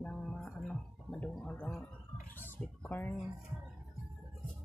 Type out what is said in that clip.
Nang madungag ang sweet corn.